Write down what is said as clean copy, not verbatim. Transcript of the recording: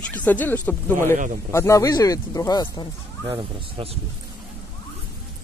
Садили, чтобы думали, одна выживет, другая останется. Рядом просто срослись.